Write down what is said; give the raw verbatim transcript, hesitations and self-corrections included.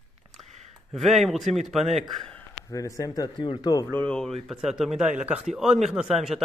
ואם רוצים להתפנק ולסיים את הטיול טוב, לא, לא להתפצע יותר מדי, לקחתי עוד מכנסיים.